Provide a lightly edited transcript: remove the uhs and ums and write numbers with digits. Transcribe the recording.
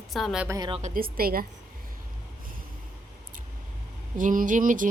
चालू आहे बाहेर, का दिसतंय का? झिम झिम झिम.